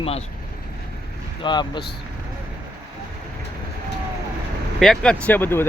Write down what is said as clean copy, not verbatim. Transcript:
તો આ બસ પેક જ છે બધું.